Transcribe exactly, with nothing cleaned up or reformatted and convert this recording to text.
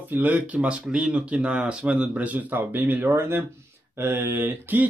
Luck masculino, que na Semana do Brasil estava bem melhor, né? É, que